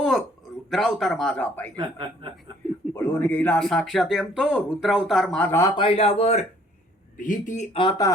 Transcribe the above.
रुद्रावतार माझा पाहिल्यावर. पळून गेला साक्षात यम तो रुद्रावतार माझा पाहिल्यावर. भीती आता.